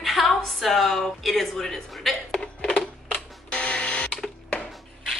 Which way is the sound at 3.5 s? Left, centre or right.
Left.